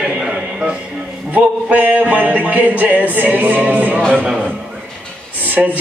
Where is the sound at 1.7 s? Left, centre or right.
Right.